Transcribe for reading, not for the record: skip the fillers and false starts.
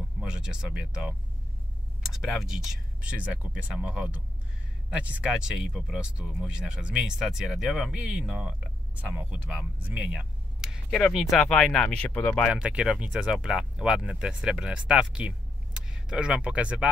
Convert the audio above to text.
Możecie sobie to sprawdzić przy zakupie samochodu. Naciskacie i po prostu mówicie na przykład zmień stację radiową i no samochód wam zmienia. Kierownica fajna, mi się podobają te kierownice z Opla, ładne te srebrne wstawki. To już wam pokazywałem.